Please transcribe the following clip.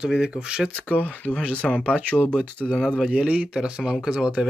To videjko všetko, dúfam, že sa vám páčilo, bude to teda na dva diely, teraz som vám ukazoval tie.